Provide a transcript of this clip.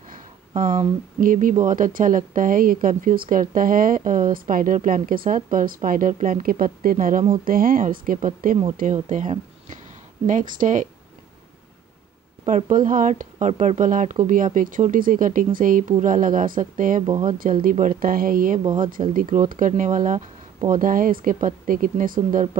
ये भी बहुत अच्छा लगता है। ये कंफ्यूज करता है स्पाइडर प्लांट के साथ, पर स्पाइडर प्लांट के पत्ते नरम होते हैं और इसके पत्ते मोटे होते हैं। नेक्स्ट है पर्पल हार्ट, और पर्पल हार्ट को भी आप एक छोटी सी कटिंग से ही पूरा लगा सकते हैं। बहुत जल्दी बढ़ता है ये, बहुत जल्दी ग्रोथ करने वाला पौधा है। इसके पत्ते कितने सुंदर।